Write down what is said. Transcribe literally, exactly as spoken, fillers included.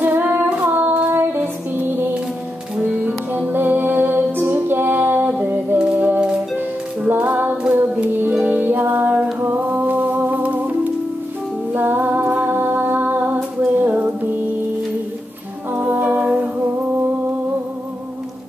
Heart is beating, we can live together there. Love will be our home. Love will be our home.